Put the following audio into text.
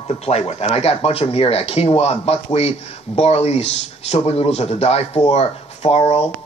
To play with. And I got a bunch of them here. I got quinoa and buckwheat, barley, these soba noodles are to die for, farro.